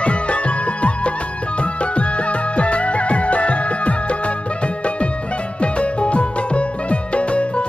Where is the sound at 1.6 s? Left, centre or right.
Left.